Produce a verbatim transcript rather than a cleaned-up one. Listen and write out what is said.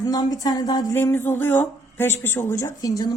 Bundan bir tane daha dileğimiz oluyor. Peş peşe olacak. Fincanım.